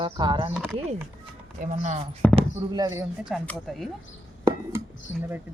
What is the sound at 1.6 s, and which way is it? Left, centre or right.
Speech, right.